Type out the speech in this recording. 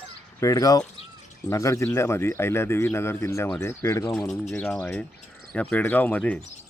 पेडगाव नगर जिल्ह्यामध्ये, अहिल्यादेवी नगर जिल्ह्यामध्ये पेडगाव म्हणून जे गाव आहे, या पेडगावमध्ये.